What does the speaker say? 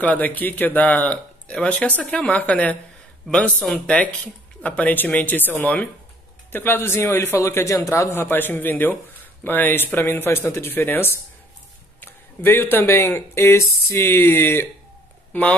Teclado aqui que é da... Eu acho que essa aqui é a marca, né? Bansontek, aparentemente esse é o nome. Tecladozinho, ele falou que é de entrada, o rapaz que me vendeu, mas pra mim não faz tanta diferença. Veio também esse mouse.